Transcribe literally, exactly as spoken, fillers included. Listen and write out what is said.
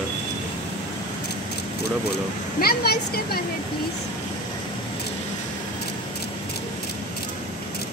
पुढं बोलव. Ma'am, one step ahead, please.